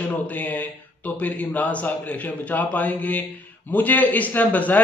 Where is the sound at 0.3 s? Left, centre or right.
Left.